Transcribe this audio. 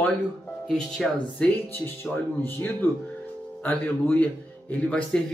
Óleo, este azeite, este óleo ungido, aleluia, ele vai servir.